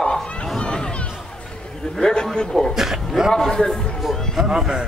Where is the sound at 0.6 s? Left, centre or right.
Left.